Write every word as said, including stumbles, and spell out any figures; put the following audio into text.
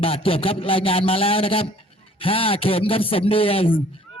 บาดเจ็บครับรายงานมาแล้วนะครับห้าเข็มครับสมเนียง